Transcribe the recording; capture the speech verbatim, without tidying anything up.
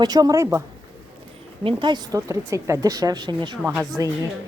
Почем риба? Мінтай сто тридцять п'ять, дешевше, ніж в магазині.